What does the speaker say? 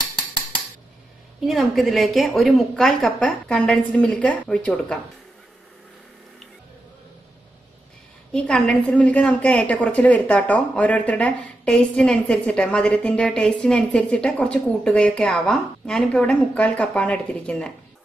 ഇനി നമുക്കിതിലേക്ക് ഒരു 3/4 cup condensed milk ഒഴിച്ചു കൊടുക്കാം. ഈ കണ്ടൻസ്ഡ് മിൽക്ക് നമുക്ക് ഏറ്റക്കുറച്ചിൽ വരുത്താട്ടോ. ഓരോരുത്തരുടെ ടേസ്റ്റിനനുസരിച്ചിട്ട്, മധുരത്തിന്റെ ടേസ്റ്റിനനുസരിച്ചിട്ട് കുറച്ച് കൂട്ടുകയൊക്കെ ആവാം. ഞാനിപ്പോ ഇവിടെ 3/4 കപ്പാണ് എടുത്തിരിക്കുന്നത്.